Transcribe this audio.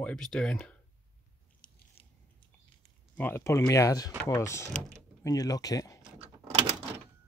What it was doing. Right, the problem we had was when you lock it,